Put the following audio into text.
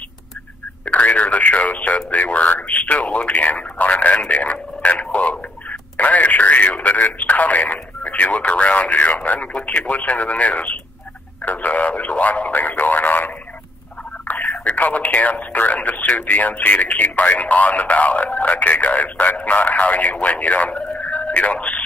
The creator of the show said they were still looking on an ending, end quote. And I assure you that it's coming if you look around you and keep listening to the news, because there's lots of things going on. Republicans threatened to sue DNC to keep Biden on the ballot. Okay, guys, that's not how you win. You don't.